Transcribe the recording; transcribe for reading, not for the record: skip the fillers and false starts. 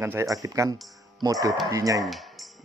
Saya aktifkan mode bayinya ini.